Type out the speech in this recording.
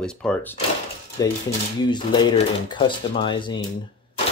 These parts that you can use later in customizing.